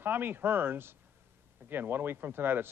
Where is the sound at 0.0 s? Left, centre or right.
Right.